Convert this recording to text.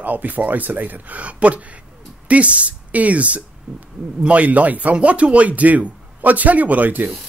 Out before isolated. But this is my life. And what do I do? I'll tell you what I do.